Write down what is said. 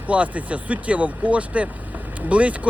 Вкластися суттєво в кошти, близько.